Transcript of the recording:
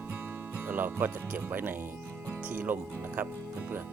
แล้วเราก็จะเก็บไว้ใน ที่ร่มนะครับเพื่อนๆ